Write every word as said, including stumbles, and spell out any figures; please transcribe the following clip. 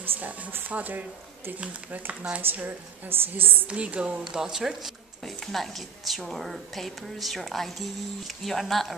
Is that her father didn't recognize her as his legal daughter. You cannot get your papers, your I D. You are not a